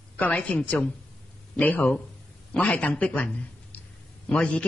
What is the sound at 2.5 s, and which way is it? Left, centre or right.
Speech, left.